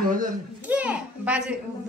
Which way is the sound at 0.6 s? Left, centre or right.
Centre.